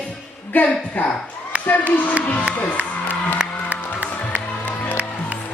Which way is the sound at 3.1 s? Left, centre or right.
Left.